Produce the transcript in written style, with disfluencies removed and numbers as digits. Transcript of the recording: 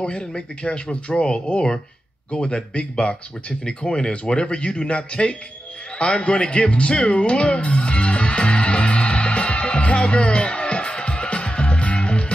Go ahead and make the cash withdrawal or go with that big box where Tiffany Coyne is. Whatever you do not take, I'm going to give to Cowgirl.